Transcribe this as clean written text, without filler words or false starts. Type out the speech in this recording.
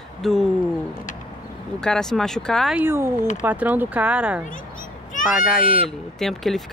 Do cara se machucar e o patrão do cara pagar ele, o tempo que ele fica.